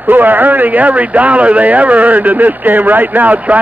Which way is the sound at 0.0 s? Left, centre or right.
Right.